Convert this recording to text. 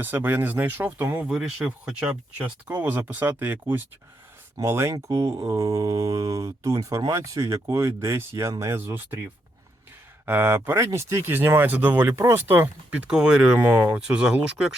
Себе я не знайшов, тому вирішив хоча б частково записати якусь маленьку ту інформацію, якої десь я не зустрів. Передні стійки знімаються доволі просто. Підковирюємо цю заглушку, якщо